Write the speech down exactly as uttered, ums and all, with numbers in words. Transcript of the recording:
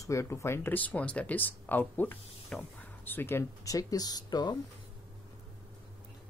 We have to find response, that is output term. So we can check this term.